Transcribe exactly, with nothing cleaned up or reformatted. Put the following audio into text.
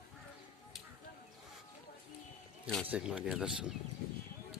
यहाँ से हिमालय दर्शन।